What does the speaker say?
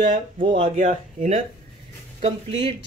है वो आ गया इनर कंप्लीट।